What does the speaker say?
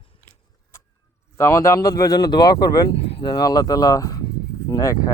তো আমাদের আমজাদ ভাইয়ের জন্য দোয়া করবেন যেন আল্লাহ তাআলা নেক।